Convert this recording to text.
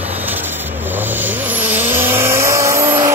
(no speech)